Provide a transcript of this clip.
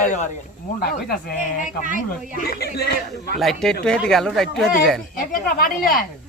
মনটা কইতাছে। লাইটটা একটু এদিকে, আলোটা একটু এদিকে। একটা বাড়ি।